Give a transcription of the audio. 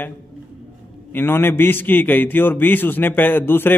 इन्होंने 20 की कही थी और 20 उसने दूसरे।